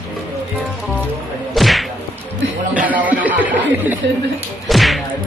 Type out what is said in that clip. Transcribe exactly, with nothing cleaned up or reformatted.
So, is yung kanyang Walang dalawa ng alak.